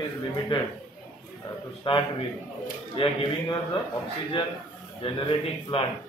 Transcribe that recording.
Is limited to start with. They are giving us a oxygen generating plant.